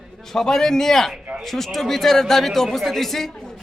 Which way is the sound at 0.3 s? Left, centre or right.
Centre.